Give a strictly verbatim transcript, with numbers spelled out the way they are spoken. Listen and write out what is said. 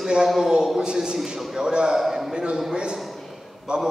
Es algo muy sencillo, que ahora en menos de un mes vamos.